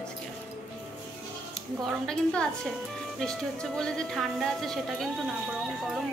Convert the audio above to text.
আজকে গরমটা কিন্তু আছে, বৃষ্টি হচ্ছে বলে যে ঠান্ডা আছে সেটা কিন্তু না, গরম গরম।